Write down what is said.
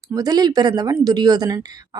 முதலில் பிறந்தவன் துரியோதனன்.